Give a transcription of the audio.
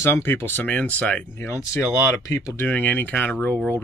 Some people some insight. You don't see a lot of people doing any kind of real world